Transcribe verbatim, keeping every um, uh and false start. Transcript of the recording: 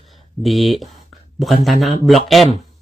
Di bukan Tanah Blok M.